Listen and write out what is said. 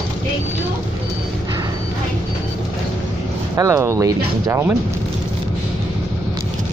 Thank you. Hello, ladies and gentlemen.